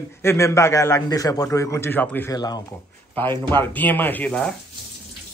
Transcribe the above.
E menm bagay la m te fè Pòtoriko, toujou ap refè la ankò. Paske nou pral byen manje la.